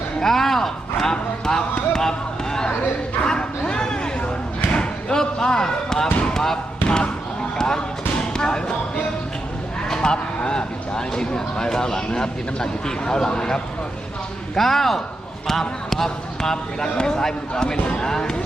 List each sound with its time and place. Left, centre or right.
0.2 s a sound: centre
1.1 s speech: centre
1.9 s basketball bounce: centre
3.7 s a sound: left
4.7 s basketball bounce: left
6.8 s basketball bounce: left
9.9 s speech: centre